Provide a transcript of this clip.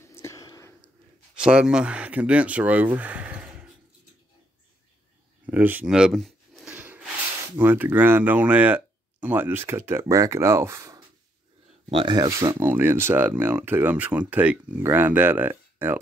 Slide my condenser over. Just nubbing. I'm going to have to grind on that. I might just cut that bracket off. Might have something on the inside mounted too. I'm just going to take and grind that out.